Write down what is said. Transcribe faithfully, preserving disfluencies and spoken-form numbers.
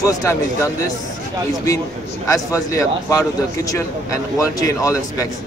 First time he's done this. He's been, as Fazli, a part of the kitchen and volunteer in all aspects.